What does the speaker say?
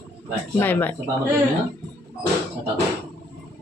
Bye. Bye bye. Sa pa mo niya? Sa tao.